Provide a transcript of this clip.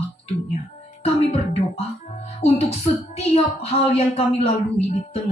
Waktunya. Kami berdoa untuk setiap hal yang kami lalui di tengah.